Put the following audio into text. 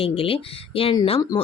എങ്കിൽ എണ്ണം.